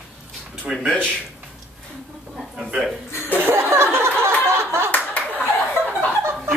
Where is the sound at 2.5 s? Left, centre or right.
Centre.